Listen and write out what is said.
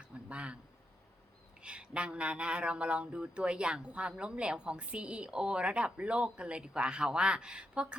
มันบ้าง ดังนั้นนะเรามาลองดูตัวอย่างความล้มเหลวของ CEO ระดับโลกกันเลยดีกว่าค่ะว่า พวกเขา